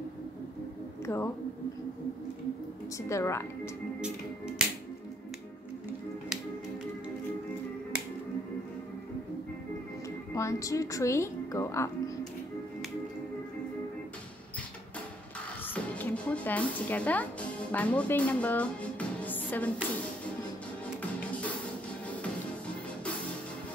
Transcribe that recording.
Go to the right. 1, 2, 3, go up. So we can put them together by moving number 70.